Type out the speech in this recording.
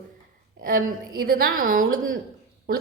இதுதான்.